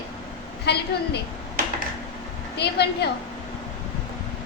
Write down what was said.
खाली ठेवून दे, ते पण ठेव.